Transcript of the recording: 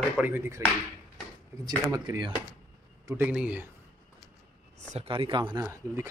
पड़ी हुई दिख रही है, लेकिन चिंता मत करिए, टूटेगी नहीं है, सरकारी काम है ना, जल्दी।